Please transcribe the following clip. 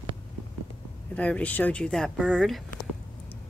And I already showed you that bird.